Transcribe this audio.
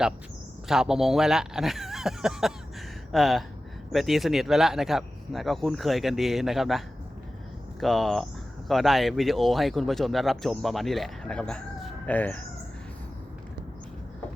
กับชาวประมงไว้แล้วนะ เออไปตีสนิทไว้แล้วนะครับนะก็คุ้นเคยกันดีนะครับนะ ก็ได้วิดีโอให้คุณผู้ชมได้รับชมประมาณนี้แหละนะครับนะเออ